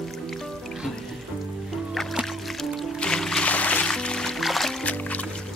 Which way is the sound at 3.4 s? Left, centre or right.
Left.